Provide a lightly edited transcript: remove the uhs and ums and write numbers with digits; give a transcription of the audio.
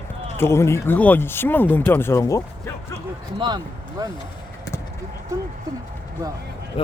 저거 근데 이거가 10만 원 넘지 않아 저런 거? 이거 9만 얼마였나? 뜬 뭐야?